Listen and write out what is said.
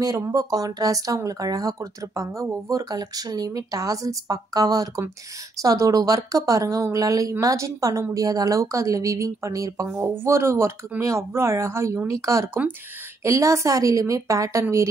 ரொம்ப கான்ட்ராஸ்ட்டாக உங்களுக்கு அழகாக கொடுத்துருப்பாங்க. ஒவ்வொரு கலெக்ஷன்லேயுமே டாசல்ஸ் பக்காவாக இருக்கும். ஸோ அதோட ஒர்க்கை பாருங்கள், உங்களால் இமேஜின் பண்ண முடியாத அளவுக்கு அதில் வீவிங் பண்ணியிருப்பாங்க. ஒவ்வொரு ஒர்க்குக்குமே அவ்வளோ அழகாக யூனிக்காக இருக்கும். எல்லா சாரீலையுமே பேட்டர்ன்.